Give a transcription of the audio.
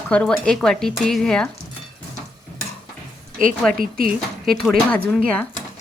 साखर व 1 वाटी तीळ घ्या. 1 वाटी तीळ हे थोडे भाजून घ्या.